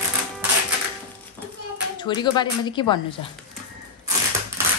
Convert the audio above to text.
छोरीको बारेमा चाहिँ के भन्नु छ?